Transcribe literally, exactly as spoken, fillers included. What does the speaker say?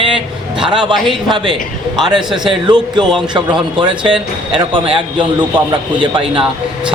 ধারাবাহিকভাবে আরএসএসের লোক কেউ অংশগ্রহণ করেছেন, এরকম একজন লোকও আমরা খুঁজে পাই না।